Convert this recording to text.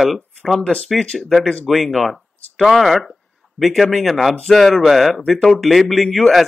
From the speech that is going on. Start becoming an observer without labeling you as